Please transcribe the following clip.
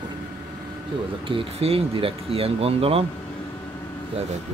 Jó, ez a kék fény, direkt ilyen gondolom. Levegő.